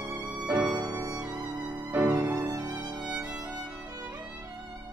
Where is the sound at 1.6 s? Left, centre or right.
Centre.